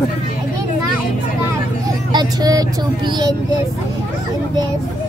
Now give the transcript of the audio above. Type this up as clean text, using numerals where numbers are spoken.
I did not expect a turtle to be in this.